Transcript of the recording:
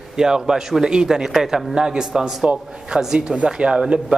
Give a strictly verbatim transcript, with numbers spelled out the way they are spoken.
يا غباشولة إيدني قيتها من ناقص تنستوب خزيتون دخيا لبا.